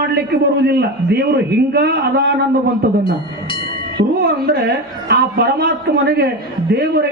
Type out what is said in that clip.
ಮಾಡ್ಲಿಕ್ಕೆ ಬರುವುದಿಲ್ಲ. ದೇವರು ಹಿಂಗ ಅದಾನನ್ನುವಂಥದನ್ನ. ರು ಅಂದ್ರೆ ಆ ಪರಮಾತ್ಮನಿಗೆ ದೇವರ.